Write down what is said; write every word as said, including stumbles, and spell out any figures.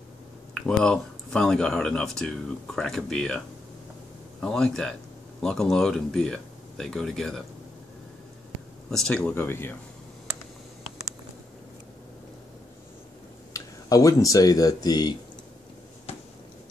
Well, finally got hard enough to crack a beer. I like that. Lock and load and beer. They go together. Let's take a look over here. I wouldn't say that the